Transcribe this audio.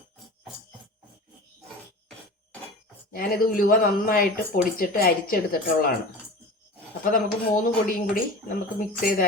ഞാനിത് ഉലുവ നന്നായിട്ട് പൊടിച്ചിട്ട് അരിച്ചെടുത്തിട്ടുള്ളതാണ്. അപ്പോൾ നമുക്ക് 3 പൊടിയും കൂടി നമുക്ക് മിക്സ് ചെയ്ത്.